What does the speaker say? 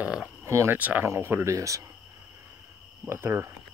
hornets. I don't know what it is, but they're